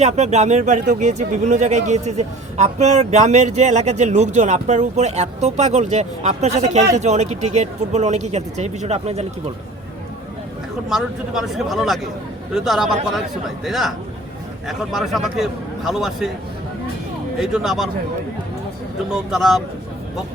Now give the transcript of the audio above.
আপনার গ্রামের বাড়িতেও গিয়েছি, বিভিন্ন জায়গায় গিয়েছি যে আপনার গ্রামের যে এলাকার যে লোকজন আপনার উপরে এত পাগল যে আপনার সাথে খেলতে চায়, অনেকে ক্রিকেট ফুটবল অনেকেই খেলতে চায়। এই বিষয়টা আপনি জানলে কি বলবেন? এখন মানুষ যদি মানুষকে ভালো লাগে তাহলে তো আর আমার করার কিছু নাই, তাই না? এখন মানুষ আমাকে ভালোবাসে, এই জন্য আমার জন্য তারা।